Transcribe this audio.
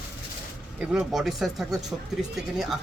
এগুলোর body size থাকবে 36 থেকে নিয়ে।